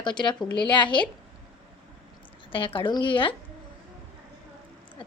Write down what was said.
कचोऱ्या फुगलेल्या आहेत. आता ह्या काढून घेऊया.